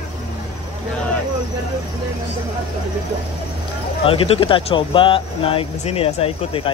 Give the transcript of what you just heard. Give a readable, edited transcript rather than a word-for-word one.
Ya. Kalau gitu kita coba naik di sini ya, saya ikut deh.